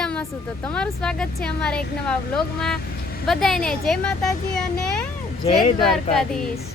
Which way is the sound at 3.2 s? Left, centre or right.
Centre.